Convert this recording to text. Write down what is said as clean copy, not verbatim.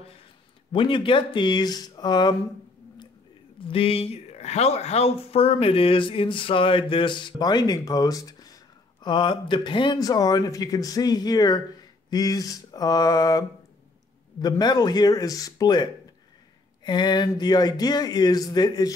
When you get these, how firm it is inside this binding post depends on, if you can see here, these the metal here is split. And the idea is that it